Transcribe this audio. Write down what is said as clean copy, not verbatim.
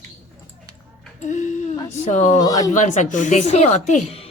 So, advance ag 2 days. Ayo, ate.